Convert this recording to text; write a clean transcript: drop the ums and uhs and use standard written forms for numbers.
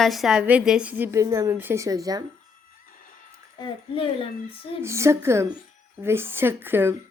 Arkadaşlar ve de size bir önemli bir şey söyleyeceğim. Evet, ne önemlisi? Sakın ve sakın.